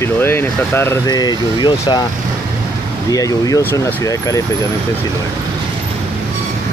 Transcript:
Siloé en esta tarde lluviosa, día lluvioso en la ciudad de Cali, especialmente en Siloé.